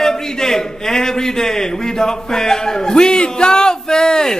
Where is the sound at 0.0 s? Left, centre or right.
Centre.